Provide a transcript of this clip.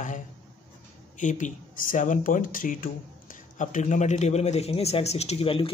है AP 7.32। अब trigonometry table में देखेंगे sec 60 की वैल्यू।